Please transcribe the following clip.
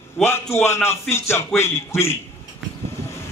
Watu wanaficha kweli kweli.